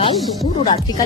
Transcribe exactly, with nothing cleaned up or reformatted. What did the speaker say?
দুপুর ও রাত্রিকালীন।